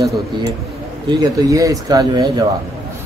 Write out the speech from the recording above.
होती है। ठीक है, तो ये इसका जो है जवाब है।